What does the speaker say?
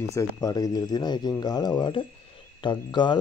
Search bar එක දීලා තියෙනවා. ඒකෙන් ගහලා ඔයාට ටක් ගාලා.